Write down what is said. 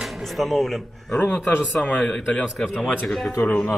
Установлен. Ровно та же самая итальянская автоматика, которая у нас.